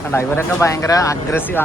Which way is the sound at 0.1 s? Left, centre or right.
Centre.